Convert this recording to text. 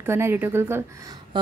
करना है, रिटोरिकल।